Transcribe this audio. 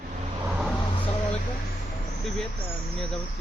আসসালামু আলাইকুম। প্রিভিয়াত, আমি নিয়ে যাবো।